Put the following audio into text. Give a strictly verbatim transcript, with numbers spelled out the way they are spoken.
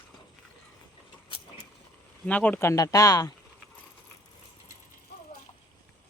എന്നാ കൊടുക്കണ്ടട്ടാ.